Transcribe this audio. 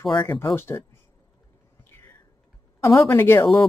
Before I can post it. I'm hoping to get a little